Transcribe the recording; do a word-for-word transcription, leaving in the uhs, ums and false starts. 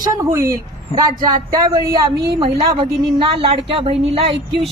होईल राज्यात, त्यावेळी आम्ही महिला भगिनींना, लाडक्या बहिणीला एकवीस.